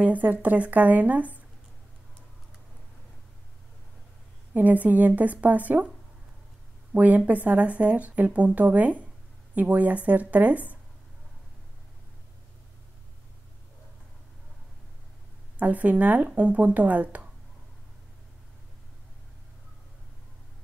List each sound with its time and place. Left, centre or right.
0.0 s speech: centre
4.6 s speech: right
6.9 s a woman's voice: centre
15.6 s speech: centre